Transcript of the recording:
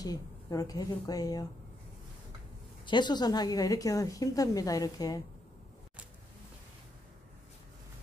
이렇게 해줄 거예요. 재수선 하기가 이렇게 힘듭니다. 이렇게.